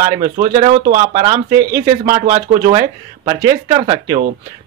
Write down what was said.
बारे में सोच रहे हो तो आप आराम से इस स्मार्ट वॉच को जो है परचेज कर सकते हो।